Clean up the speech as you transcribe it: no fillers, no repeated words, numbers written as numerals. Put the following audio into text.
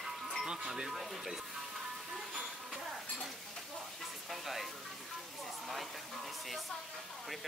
啊，哪边？ This is fungi. This is maitake. This is.